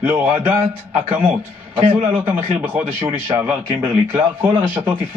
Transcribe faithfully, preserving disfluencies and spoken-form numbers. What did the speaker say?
להורדת הכמות. כן. רצו להעלות את המחיר בחודש יולי שעבר קימברלי קלארק, כל הרשתות.